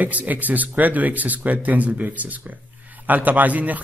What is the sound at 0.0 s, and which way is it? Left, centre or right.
A man's voice, right.